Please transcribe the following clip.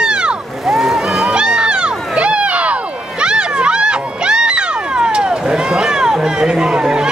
Go! Go! Go, Josh! Go! Next up, 1080.